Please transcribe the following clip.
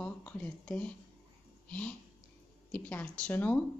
Coccole a te? Eh? Ti piacciono?